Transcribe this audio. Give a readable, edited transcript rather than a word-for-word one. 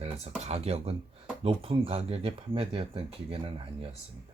그래서 가격은 높은 가격에 판매되었던 기계는 아니었습니다.